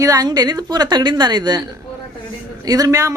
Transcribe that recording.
ಇದು ಅಂಗಡಿ ಇದು ಪೂರ ತಗಡಿಂದಾನ ಇದು. ಇದ್ರ ಮ್ಯಾಗ.